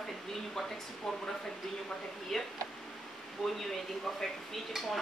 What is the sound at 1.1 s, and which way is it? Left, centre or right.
Speech, centre.